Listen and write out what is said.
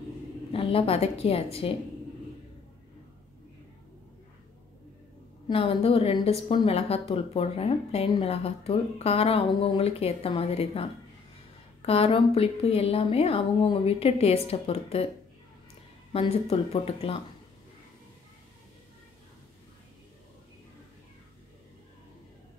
நல்லா வதக்கியாச்சு. நான் வந்து ஒரு 2 ஸ்பூன் மிளகாத்தூள் போடுறேன். ப்ளைன் மிளகாத்தூள். காரம் அவங்கவுங்களுக்கு ஏற்ற மாதிரி தான். காரம் புளிப்பு எல்லாமே அவங்கவுங்க வீட்டு டேஸ்ட்டை பொறுத்து. மஞ்சத்தூள் போட்டுக்கலாம்.